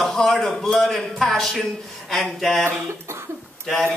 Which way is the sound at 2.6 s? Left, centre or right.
Right.